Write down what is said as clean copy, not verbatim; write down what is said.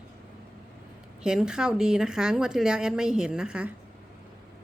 เห็นเข้าดีนะคะ งวดที่แล้วแอดไม่เห็นนะคะ